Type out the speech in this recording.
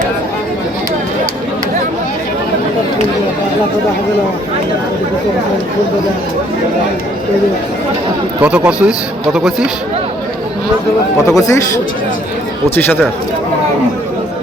কত কছিস? কত কছিস? কত কছিস? 25,000।